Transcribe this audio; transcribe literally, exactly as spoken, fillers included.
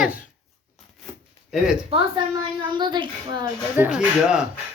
Evet. Bazen aynı anda da vardı değil mi? Çok iyiydi ha.